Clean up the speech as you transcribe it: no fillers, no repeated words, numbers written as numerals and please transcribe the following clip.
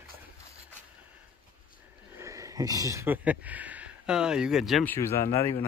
Oh, you got gym shoes on, not even.